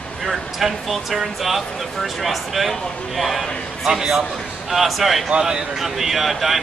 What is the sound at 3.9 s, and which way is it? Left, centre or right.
Speech, centre.